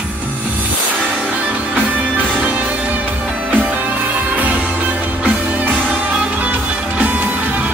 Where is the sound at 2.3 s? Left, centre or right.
Right.